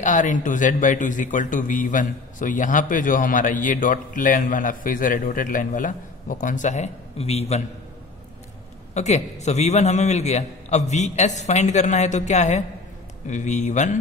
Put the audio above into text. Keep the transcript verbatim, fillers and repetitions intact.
R into Z by two is equal to V one. So यहाँ पे जो हमारा ये डॉट लाइन वाला फेजर है, डॉटेड लाइन वाला, वो कौन सा है? V one. Okay, so V one हमें मिल गया। अब V S find करना है तो क्या है? V one.